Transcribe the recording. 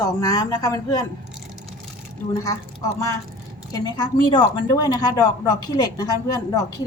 สองน้ำนะคะเพื่อนๆดูนะคะ ออกมาเห็นไหมคะ มีดอกมันด้วยนะคะ ดอกขี้เหล็กนะคะเพื่อนดอกขี้